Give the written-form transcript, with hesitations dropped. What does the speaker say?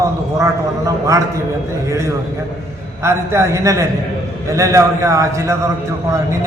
ಒಂದು ಹೋರಾಟವನ್ನು ನಾವು ಮಾಡ್ತೀವಿ ಅಂತ ಹೇಳಿದ್ವಿ ಅವರಿಗೆ. ಆ ರೀತಿ ಆ ಹಿನ್ನೆಲೆಯಲ್ಲಿ ಎಲ್ಲೆಲ್ಲಿ ಅವ್ರಿಗೆ ಆ ಜಿಲ್ಲೆದವ್ರಿಗೆ ತಿಳ್ಕೊಂಡು ನಿನ್ನೆ.